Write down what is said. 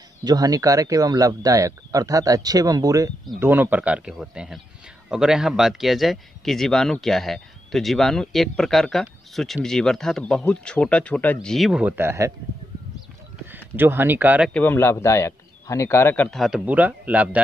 जो हानिकारक एवं लाभदायक अर्थात अच्छे एवं बुरे दोनों प्रकार के होते हैं। अगर यहाँ बात किया जाए कि जीवाणु क्या है, तो जीवाणु एक प्रकार का सूक्ष्म जीव अर्थात बहुत छोटा छोटा जीव होता है जो हानिकारक एवं लाभदायक, हानिकारक अर्थात बुरा, लाभदायक।